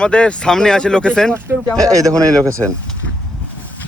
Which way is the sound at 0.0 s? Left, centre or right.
Centre.